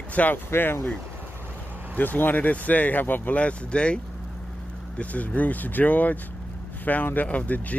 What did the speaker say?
Talk family, just wanted to say have a blessed day. This is Bruce George, founder of the G.